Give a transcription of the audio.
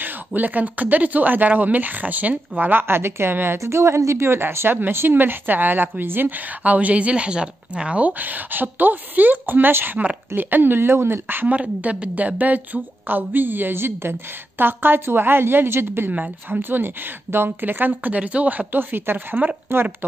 ولا كان قدرتوا، هذا راهو ملح خشن، voilà، هذاك تلقاوه عند اللي يبيعوا الأعشاب، ماشي الملح تاع la cuisine، هاو جايزي الحجر، هاهو حطوه في قماش أحمر، لأنه اللون الأحمر دبدباته قوية جدا، طاقاته عالية لجذب المال، فهمتوني؟ donc الا كان قدرتوا حطوه في طرف حمر وربطوه.